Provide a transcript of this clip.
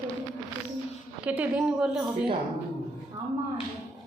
কেটে দিন বললে হবে। আমার।